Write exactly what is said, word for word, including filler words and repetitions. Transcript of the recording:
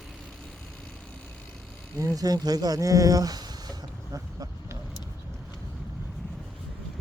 인생 별거 아니에요.